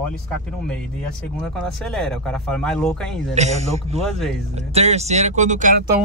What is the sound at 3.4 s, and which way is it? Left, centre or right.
Speech, centre.